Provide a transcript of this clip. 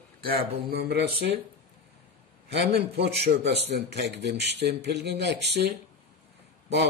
Qəbul nömrəsi, həmin poçt şöbəsinin təqdim ştempelinin əksi.